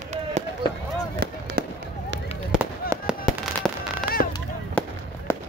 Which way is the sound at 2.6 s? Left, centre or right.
Centre.